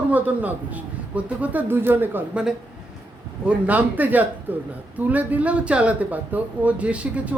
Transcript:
মতন নবিশ করতে করতে দুজনে কর, মানে ও নামতে যেত না, তুলে দিলেও চালাতে পারতো। ও যে শিখেছে।